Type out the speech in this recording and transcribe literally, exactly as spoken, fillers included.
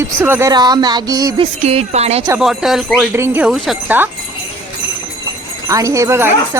Chips वगैरे, Maggi, biscuit, पाण्याच्या bottle, cold drink घेऊ शकता. आणि हे बघा, ही.